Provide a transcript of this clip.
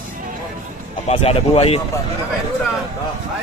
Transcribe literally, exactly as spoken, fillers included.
Rapaziada boa aí.